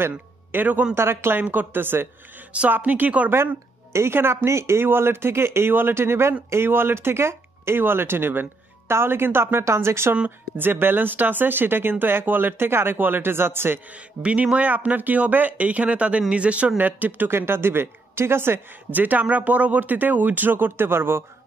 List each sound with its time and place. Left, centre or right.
0.1 s a man's voice: right
3.3 s speech: right
10.1 s speech: right
13.9 s speech: centre